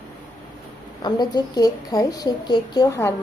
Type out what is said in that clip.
আমরা যে কেক খাই সেই কেককেও হার।